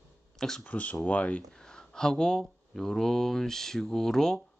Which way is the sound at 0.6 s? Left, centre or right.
Left.